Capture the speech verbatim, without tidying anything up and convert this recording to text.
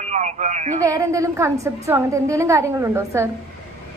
നമുക്ക് ഇനി വേറെ എന്തെങ്കിലും കൺസെപ്റ്റ്സോ അങ്ങനത്തെ എന്തെങ്കിലും കാര്യങ്ങളുണ്ടോ സർ?